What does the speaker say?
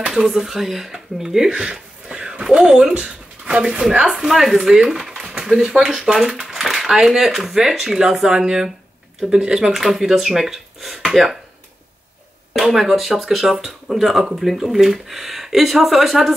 Laktosefreie Milch. Und, das habe ich zum ersten Mal gesehen, bin ich voll gespannt, eine Veggie-Lasagne. Da bin ich echt mal gespannt, wie das schmeckt. Ja. Oh mein Gott, ich hab's geschafft. Und der Akku blinkt und blinkt. Ich hoffe, euch hat es